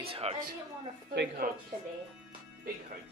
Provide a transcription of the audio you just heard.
Hugs. I didn't want to Big hugs. Today. Big hugs.